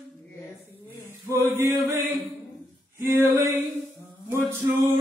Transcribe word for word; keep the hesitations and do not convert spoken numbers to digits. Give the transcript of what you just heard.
Yes, he will. He's forgiving, healing, maturing.